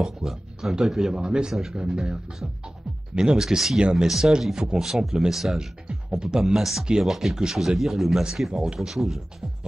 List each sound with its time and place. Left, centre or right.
0.0 s speech: centre
1.5 s speech: centre
3.2 s speech: centre
5.9 s music: centre
6.2 s speech: centre